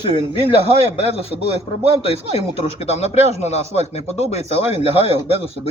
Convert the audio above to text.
Він лягає без особливих проблем, тобто, ну, йому трошки там напряжно, на асфальт не подобається, але він лягає без особливих.